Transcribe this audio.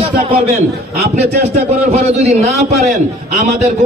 চেষ্টা করবেন, আপনি চেষ্টা করার পরে যদি না পারেন আমাদের।